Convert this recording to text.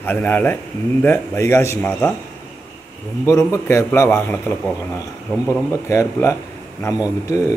அதனால் இந்த வைகாசி மாதம் ரொம்ப ரொம்ப கேர்ஃபுல்லாக வாகனத்தில் போகணும். ரொம்ப ரொம்ப கேர்ஃபுல்லாக நம்ம வந்துட்டு.